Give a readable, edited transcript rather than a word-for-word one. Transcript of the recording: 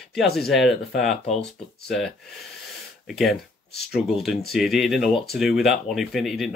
Diaz is there at the far post, but again, struggled, didn't he? He didn't know what to do with that one. He didn't